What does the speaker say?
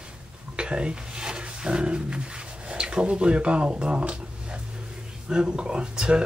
Okay, it's probably about that. I haven't got a tape.